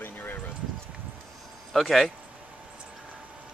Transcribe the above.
Railroad. Okay.